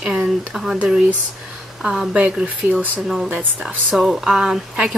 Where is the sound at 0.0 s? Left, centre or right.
Centre.